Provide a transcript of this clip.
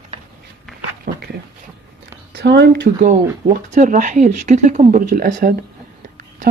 Okay، time to go، وقت الرحيل. إيش قلت لكم برج الأسد؟